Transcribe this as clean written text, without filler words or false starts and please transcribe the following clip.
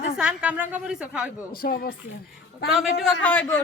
সান কামরাঙ্গা মরিচও খাওয়াইবো, সব আছে, টমেটো খাওয়াইবো।